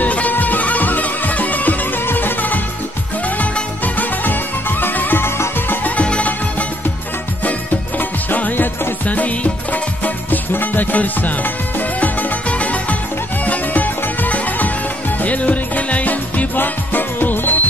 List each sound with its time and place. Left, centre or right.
0.0 s music: left
5.9 s music: left
8.0 s music: left